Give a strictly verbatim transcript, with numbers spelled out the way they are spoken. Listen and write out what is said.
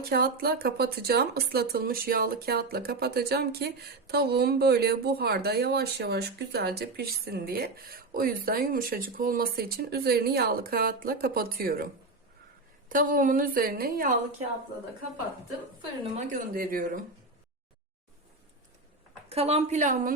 Kağıtla kapatacağım. Islatılmış yağlı kağıtla kapatacağım ki tavuğum böyle buharda yavaş yavaş güzelce pişsin diye. O yüzden yumuşacık olması için üzerini yağlı kağıtla kapatıyorum. Tavuğumun üzerini yağlı kağıtla da kapattım. Fırınıma gönderiyorum. Kalan pilavımın